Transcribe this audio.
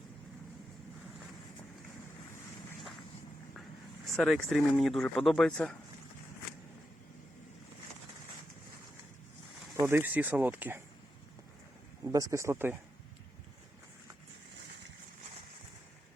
Серія екстрімі мені дуже подобається. Плоди всі солодкі, без кислоти.